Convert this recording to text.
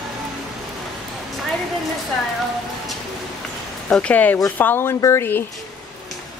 Might have been this aisle. Okay, we're following Birdie.